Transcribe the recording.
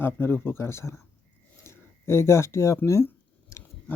আপনার উপকার ছাড়া। এই গাছটি আপনি।